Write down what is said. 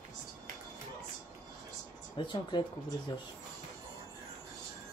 Зачем клетку грызешь?